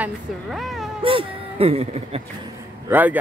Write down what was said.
Right. Right, guys.